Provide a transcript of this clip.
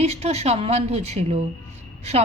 ঘনিষ্ঠ সম্বন্ধ ছিল।